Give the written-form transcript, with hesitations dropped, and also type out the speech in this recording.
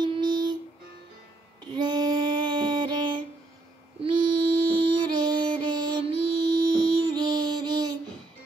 Mi, re, re, mi, re, re, mi, re, re.